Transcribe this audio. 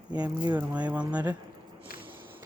Yemliyorum hayvanları.